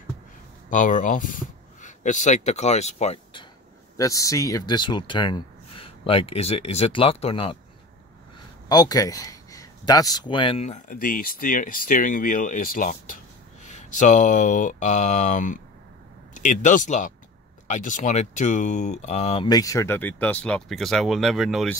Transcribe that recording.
Power off. It's like the car is parked. Let's see if this will turn. Like, is it locked or not? Okay, that's when the steering wheel is locked. So it does lock. I just wanted to make sure that it does lock because I will never notice.